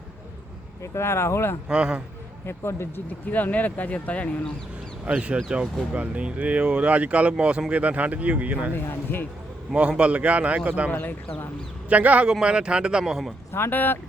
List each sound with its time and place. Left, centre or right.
0.8 s speech: left
1.6 s speech: centre
2.5 s speech: left
3.3 s speech: left
5.0 s speech: centre
8.7 s speech: left
10.0 s speech: right
10.9 s speech: left
11.9 s speech: right; by 13.3 s centre
13.5 s speech: left